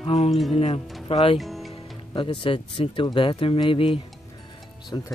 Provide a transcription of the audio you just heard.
I don't even know. Probably, like I said, sink to a bathroom maybe. Some type.